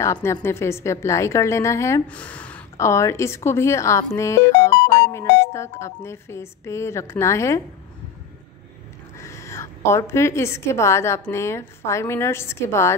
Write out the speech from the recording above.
आपने अपने फेस पे अप्लाई कर लेना है और इसको भी आपने 5 मिनट्स तक अपने फेस पे रखना है। और फिर इसके बाद आपने 5 मिनट्स के बाद।